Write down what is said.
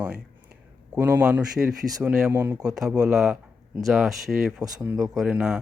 কোনো মানুষের পিছনে এমন কথা বলা যা সে পছন্দ করে না।